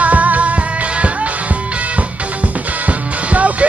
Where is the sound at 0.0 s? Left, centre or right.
Right.